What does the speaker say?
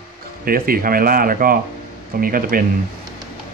PS4 Camera แล้วก็ตรงนี้ก็จะเป็น